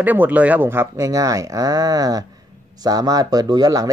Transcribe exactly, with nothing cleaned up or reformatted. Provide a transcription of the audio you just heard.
ได้หมดเลยครับผมครับง่ายๆอ่า สามารถเปิดดูย้อนหลังได้